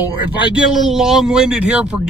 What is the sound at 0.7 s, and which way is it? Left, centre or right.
A man's voice, centre.